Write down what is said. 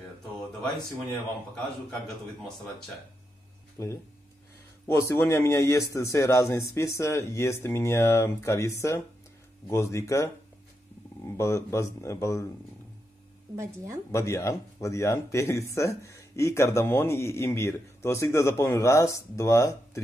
То давай сегодня я вам покажу, как готовить масала чай. Вот сегодня у меня есть все разные специи. Есть у меня корица, гвоздика, бадьян, перец и кардамон и имбирь. То всегда запомню: раз, два, три.